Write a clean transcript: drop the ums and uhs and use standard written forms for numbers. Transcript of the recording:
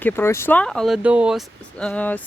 Пройшла, але до